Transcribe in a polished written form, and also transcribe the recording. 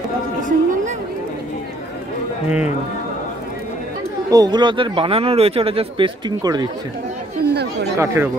সুন্দর না? ও, ওগুলো ওদের বানানো রয়েছে, ওটা জাস্ট পেস্টিং করে দিচ্ছে সুন্দর করে কাঠের ওপর।